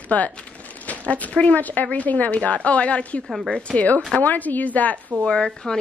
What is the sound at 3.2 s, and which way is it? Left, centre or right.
Speech, centre.